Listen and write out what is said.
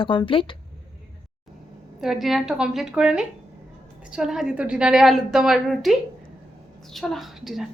Complete. তো ডিনারটা complete করে নিই। চলো, আজকে তো ডিনারে আলুর দম আর রুটি। চলো ডিনার।